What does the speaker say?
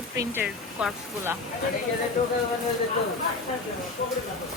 প্রিন্টের কর্পসগুলা।